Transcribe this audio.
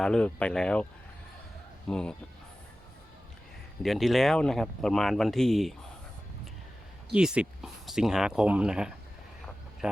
ฤกษ์ไปแล้ว เมื่อ เดือนที่แล้วนะครับ ประมาณวันที่ 20 สิงหาคมนะฮะ